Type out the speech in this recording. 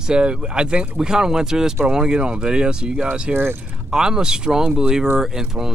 So I think we kind of went through this, but I want to get it on video so you guys hear it. I'm a strong believer in throwing